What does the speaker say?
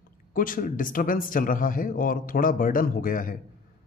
कुछ डिस्टरबेंस चल रहा है और थोड़ा बर्डन हो गया है।